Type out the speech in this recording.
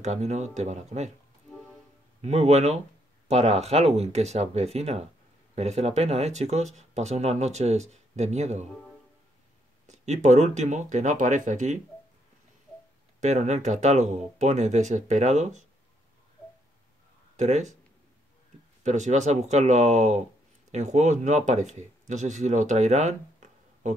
Camino te van a comer. Muy bueno para Halloween, que se avecina. Merece la pena, ¿eh, chicos? Pasar unas noches de miedo. Y por último, que no aparece aquí, pero en el catálogo pone Desesperados 3. Pero si vas a buscarlo en juegos no aparece. No sé si lo traerán o